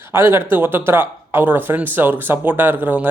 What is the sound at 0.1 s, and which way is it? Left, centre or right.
Speech, right.